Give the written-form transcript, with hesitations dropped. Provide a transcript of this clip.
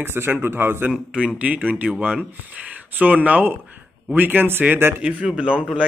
Session 2020-21. So now we can say that if you belong to